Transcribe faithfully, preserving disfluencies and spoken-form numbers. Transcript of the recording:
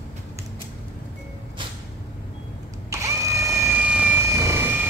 (no speech)